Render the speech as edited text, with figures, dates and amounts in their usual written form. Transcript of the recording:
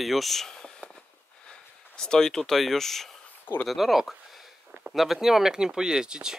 Już stoi tutaj już, kurde, no rok. Nawet nie mam jak nim pojeździć.